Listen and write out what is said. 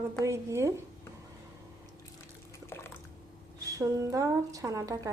দই দিয়ে সুন্দর ছানাটা।